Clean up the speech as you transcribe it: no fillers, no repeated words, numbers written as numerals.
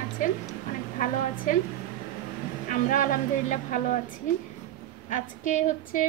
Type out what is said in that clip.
আছেন অনেক ভালো আছেন। আমরা আলহামদুলিল্লাহ ভালো আছি। আজকে হচ্ছে